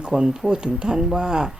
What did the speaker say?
คนพูดถึงท่านว่า